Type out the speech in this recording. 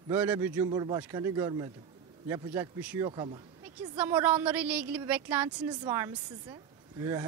Böyle bir cumhurbaşkanı görmedim. Yapacak bir şey yok ama. Peki zam oranları ile ilgili bir beklentiniz var mı sizin?